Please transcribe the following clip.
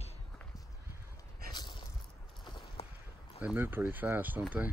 They move pretty fast, don't they?